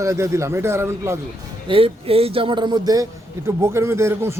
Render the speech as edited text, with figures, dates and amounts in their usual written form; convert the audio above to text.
টাকা দিয়ে দিলাম। এটা অ্যারাবিয়ান প্লাজো। এই জামাটার মধ্যে একটু বুকের মধ্যে এরকম।